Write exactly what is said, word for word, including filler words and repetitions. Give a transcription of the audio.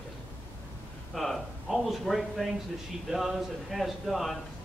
Uh, all those great things that she does and has done.